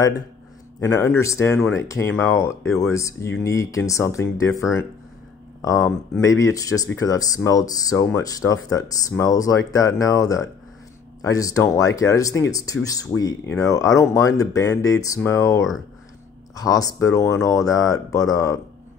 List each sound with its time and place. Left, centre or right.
0.7 s speech: centre